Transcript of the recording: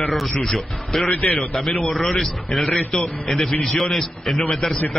Error suyo. Pero reitero, también hubo errores en el resto, en definiciones, en no meterse.